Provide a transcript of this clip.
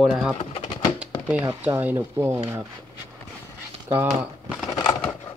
นะครับ นี่ครับจอย Nuvo นะครับ ก็